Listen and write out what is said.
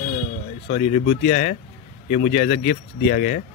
Sorry रिबुतिया है, ये मुझे as a gift दिया गया है।